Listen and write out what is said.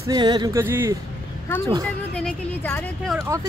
इसलिए हैं क्योंकि जी हम इंटरव्यू देने के लिए जा रहे थे और ऑफिस।